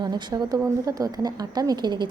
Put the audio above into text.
অনেক স্বাগত বন্ধুরা। তো এখানে আটা মেখে রেখেছি।